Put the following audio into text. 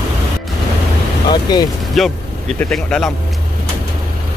Okey, jom kita tengok dalam.